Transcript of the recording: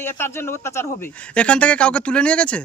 তার জন্য অত্যাচার হবে। এখান থেকে কাউকে তুলে নিয়ে গেছে?